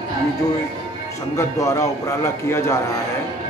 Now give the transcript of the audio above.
ये जो संगत द्वारा उपराला किया जा रहा है।